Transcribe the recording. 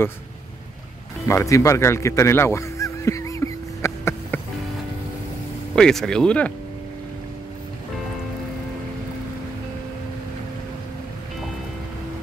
Martín Vargas, el que está en el agua. Oye, salió dura.